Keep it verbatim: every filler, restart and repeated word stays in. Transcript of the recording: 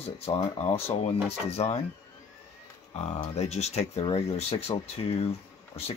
It's on, also in this design. Uh, they just take the regular six oh two or six.